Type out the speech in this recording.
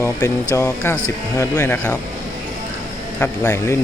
เป็นจอ 90 เฮิรตซ์ด้วยนะครับ ทัชไหลลื่น